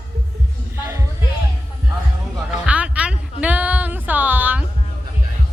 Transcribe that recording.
เอาอันหนึ่งสอง